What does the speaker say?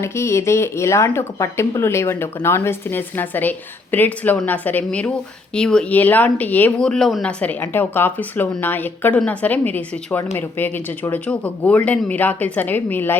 ఇదే ఎలాంటి ఒక పట్టింపులు లేవండి. ఒక నాన్ వెజ్ తినేసినా సరే, పీరియడ్స్లో ఉన్నా సరే, మీరు ఎలాంటి ఏ ఊర్లో ఉన్నా సరే, అంటే ఒక ఆఫీస్లో ఉన్నా ఎక్కడున్నా సరే మీరు ఈ స్విచ్ బోర్డ్ని మీరు ఉపయోగించి చూడొచ్చు. ఒక గోల్డెన్ మిరాకిల్స్ అనేవి మీ లైఫ్.